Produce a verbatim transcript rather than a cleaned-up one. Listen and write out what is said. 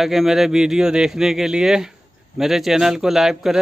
आगे मेरे वीडियो देखने के लिए मेरे चैनल को लाइक करें।